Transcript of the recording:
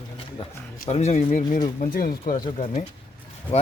Permission మీరు మంచిగా చూసుకోరు అశోక్ గారిని.